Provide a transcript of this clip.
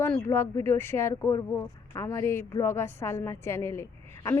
Vlog video share করব আমার এই ব্লগার সালমা চ্যানেলে। আমি।